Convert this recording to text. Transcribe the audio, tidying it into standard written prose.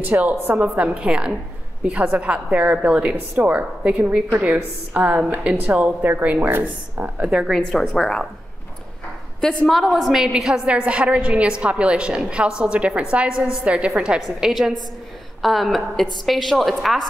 Until some of them can, because of their ability to store. They can reproduce until their grain stores wear out. This model was made because there's a heterogeneous population. Households are different sizes, there are different types of agents. It's spatial, it's